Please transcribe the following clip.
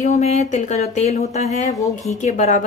में तिल का जो तेल होता है वो घी के बराबर।